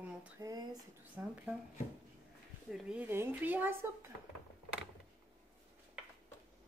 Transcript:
Vous montrer, c'est tout simple. De l'huile et une cuillère à soupe.